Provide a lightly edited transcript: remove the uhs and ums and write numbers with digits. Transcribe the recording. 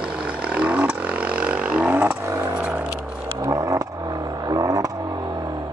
(no speech)